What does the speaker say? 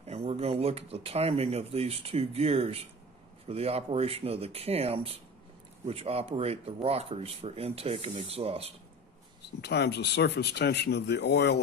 And we're going to look at the timing of these two gears for the operation of the cams, which operate the rockers for intake and exhaust. Sometimes the surface tension of the oil